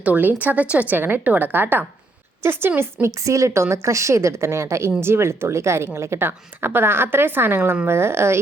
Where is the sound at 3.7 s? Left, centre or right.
Right.